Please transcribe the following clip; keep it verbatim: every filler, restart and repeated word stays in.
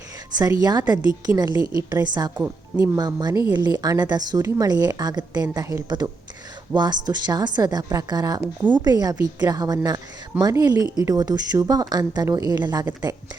ಸರಿಯಾದ ದಿಕ್ಕಿನಲ್ಲಿ ಇಟ್ಟರೆ ಸಾಕು, ನಿಮ್ಮ ಮನೆಯಲ್ಲಿ ಹಣದ ಸುರಿಮಳೆಯೇ ಆಗುತ್ತೆ ಅಂತ ಹೇಳ್ಬೋದು. ವಾಸ್ತುಶಾಸ್ತ್ರದ ಪ್ರಕಾರ ಗೂಬೆಯ ವಿಗ್ರಹವನ್ನು ಮನೆಯಲ್ಲಿ ಇಡುವುದು ಶುಭ ಅಂತಲೂ ಹೇಳಲಾಗುತ್ತೆ.